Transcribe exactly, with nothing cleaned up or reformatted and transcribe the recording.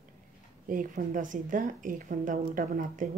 एक फंदा सीधा एक फंदा उल्टा बनाते हुए।